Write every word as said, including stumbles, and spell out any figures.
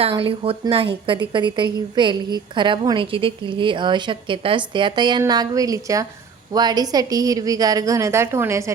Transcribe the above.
चांगली होत नाही. कधी कधी तर ही वेल ही खराब होण्याची देखील ही शक्यता असते. आता या नागवेलीच्या वाढीसाठी हिरवीगार घनदाट होण्यासाठी.